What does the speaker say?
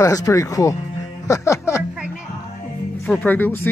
That's pretty cool. For pregnant? For pregnancy.